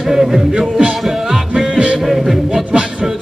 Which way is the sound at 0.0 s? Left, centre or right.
Centre.